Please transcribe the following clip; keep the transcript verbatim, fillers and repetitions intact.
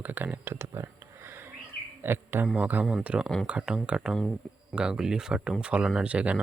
Connect হতে পারেন। একটা মঘা মন্ত্র ওং খাটং কাটং গাগুলি ফাটুং ফলানার জায়গা।